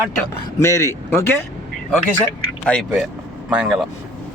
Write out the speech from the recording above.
Mary. Okay okay sir, అయిపోయా మంగళం.